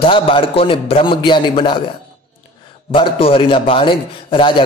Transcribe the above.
બાળકોને બ્રહ્મજ્ઞાની બનાવ્યા. ભર્તુહરિના ભાણેજ રાજા.